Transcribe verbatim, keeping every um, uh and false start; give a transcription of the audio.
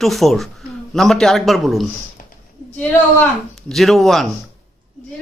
Two four. নাম্বারটি আরেকবার বলুন। Zero one. Zero one.